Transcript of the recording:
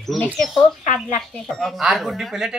মিষ্টি খুব স্বাদ লাগছে। আর গুড্ডি প্লেটে।